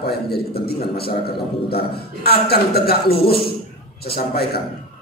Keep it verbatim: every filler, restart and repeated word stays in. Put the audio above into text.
Apa yang menjadi kepentingan masyarakat Lampung Utara akan tegak lurus, saya sampaikan.